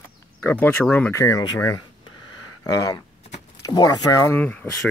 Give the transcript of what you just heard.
Got a bunch of Roman candles, man. I bought a fountain. Let's see.